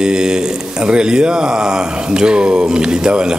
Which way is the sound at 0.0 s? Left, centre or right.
Centre.